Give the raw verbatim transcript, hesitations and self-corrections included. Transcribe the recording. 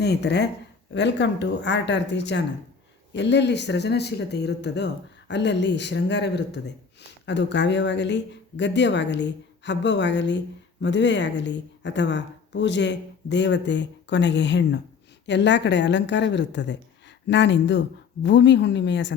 ಸ್ನೇಹಿತರೆ, welcome to Art Aarti channel. ಎಲ್ಲೆಲ್ಲಿ ಸೃಜನಶೀಲತೆ ಇರುತ್ತದೋ ಅಲ್ಲಲ್ಲಿ ಶೃಂಗಾರವಿರುತ್ತದೆ. ಅದು ಕಾವ್ಯವಾಗಲಿ, ಗದ್ಯವಾಗಲಿ, ಹಬ್ಬವಾಗಲಿ, ಮದುವೆಯಾಗಲಿ ಅಥವಾ ಪೂಜೆ, ದೇವತೆ, ಕೊನೆಗೆ ಹೆಣ್ಣು, ಎಲ್ಲ ಕಡೆ ಅಲಂಕಾರವಿರುತ್ತದೆ. ನಾನಿಂದು ಭೂಮಿ ಹುಣ್ಣಿಮೆಯ.